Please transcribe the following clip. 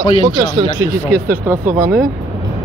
Pojęcia, Pokaż, ten przycisk jest też trasowany.